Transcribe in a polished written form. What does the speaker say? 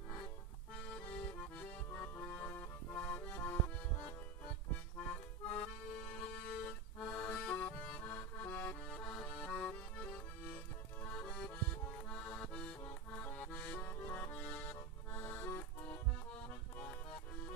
(no speech)